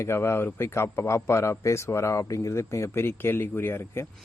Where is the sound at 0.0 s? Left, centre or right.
Left.